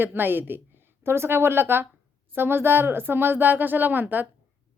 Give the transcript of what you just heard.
घेत नाही येते. थोडंसं काय बोललं का, समजदार समजदार कशाला म्हणतात?